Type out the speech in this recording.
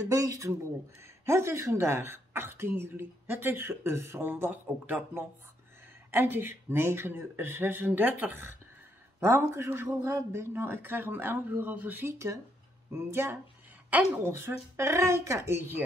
Beestenboel. Het is vandaag 18 juli, het is zondag, ook dat nog. En het is 9:36. Waarom ik er zo vroeg uit ben? Nou, ik krijg om 11 uur al visite. Ja, en onze Rijka is hier.